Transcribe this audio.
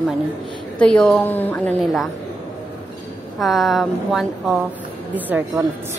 Ito yung ano nila, one of dessert.